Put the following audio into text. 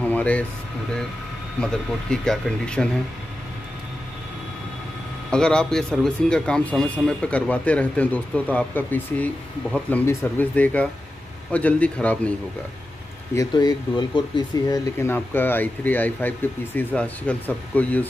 हमारे इस पूरे मदरबोर्ड की क्या कंडीशन है। अगर आप ये सर्विसिंग का काम समय समय पर करवाते रहते हैं दोस्तों, तो आपका पीसी बहुत लंबी सर्विस देगा और जल्दी ख़राब नहीं होगा। ये तो एक dual core PC है, लेकिन आपका i3 i5 के पीसीज आजकल सबको यूज़।